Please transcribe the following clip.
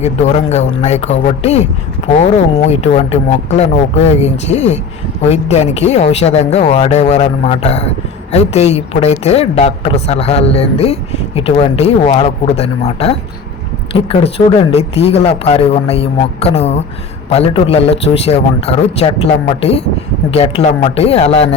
దూరంగా ఉన్నాయి కాబట్టి పూర్వము ఇటువంటి మొక్కలను ఉపయోగించి వైద్యానికి ఔషధంగా వాడేవారు అన్నమాట. అయితే ఇప్పుడైతే డాక్టర్ సలహాలు లేనిది ఇటువంటివి వాడకూడదనమాట. ఇక్కడ చూడండి, తీగలా పారి ఉన్న ఈ మొక్కను పల్లెటూర్లలో చూసే ఉంటారు. చెట్లమ్మటి గెట్లమ్మటి అలానే.